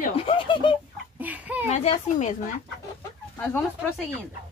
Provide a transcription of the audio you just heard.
Mas é assim mesmo, né? Mas vamos prosseguindo.